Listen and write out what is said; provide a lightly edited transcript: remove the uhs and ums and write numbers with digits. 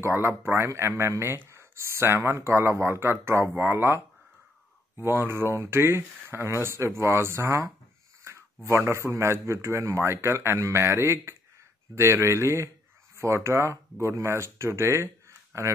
Gala Prime MMA 7 Kala Valka Travala 1 Ronti. It was a wonderful match between Michael and Merrick. They really fought a good match today, and